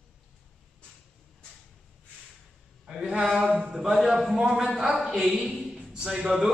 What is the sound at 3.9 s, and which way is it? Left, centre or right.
A man's voice, centre.